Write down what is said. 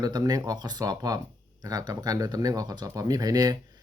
โดยตำแหน่งอคสพร้อมนะครับกรรมการโดยตำแหน่งอคสพร้อมมีไผแน่